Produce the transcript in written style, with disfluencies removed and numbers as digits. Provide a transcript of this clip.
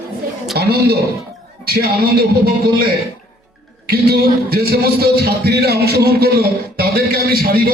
আনন্দ, সে আনন্দ উপভোগ করলে, কিন্তু যে সমস্ত ছাত্রীরা অংশগ্রহণ করলো তাদেরকে আমি সারি।